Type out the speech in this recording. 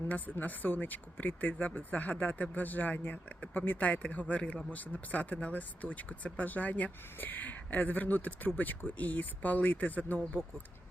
На сонечку прийти, загадати бажання. Пам'ятаєте, говорила, можна написати на листочку це бажання, звернути в трубочку і спалити з одного боку.